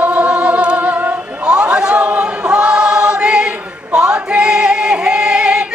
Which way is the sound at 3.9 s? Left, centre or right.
Right.